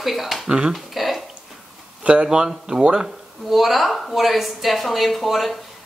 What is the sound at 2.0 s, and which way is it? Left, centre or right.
Speech, right.